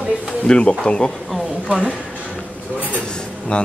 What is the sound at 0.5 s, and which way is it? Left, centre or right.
Speech, left.